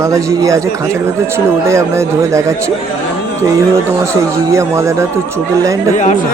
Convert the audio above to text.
মাদা জিরিয়া আছে, খাঁচার ভেতর ছিল, ওটাই আপনাদের ধরে দেখাচ্ছি। তো এই হলো তোমার সেই জিরিয়া মাদাটা। তো চোখের লাইনটা খুব।